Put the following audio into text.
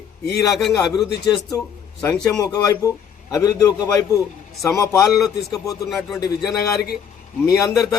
ఈ రకంగా అభివృద్ధి చేస్తూ సంక్షేమం ఒకవైపు, అభివృద్ధి ఒకవైపు సమపాలలో తీసుకుపోతున్నటువంటి విజయన్న గారికి మీ అందరి.